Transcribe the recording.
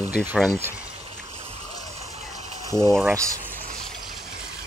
Different floras.